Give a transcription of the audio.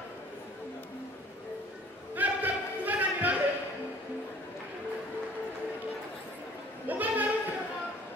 Kubonanira he? Ubwo.